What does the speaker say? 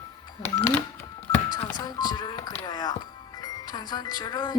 그다음에 전선줄을 그려요. 전선줄은.